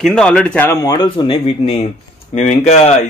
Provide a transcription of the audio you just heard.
కింద ఆల్రెడీ చాలా మోడల్స్ ఉన్నాయి. వీటిని మేము ఇంకా